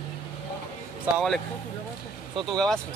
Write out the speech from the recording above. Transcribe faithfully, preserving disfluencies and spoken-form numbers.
Салам алейкум. Sotuvga emasmi?